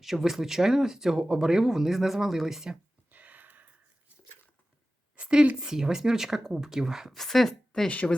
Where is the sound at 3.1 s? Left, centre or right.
Right.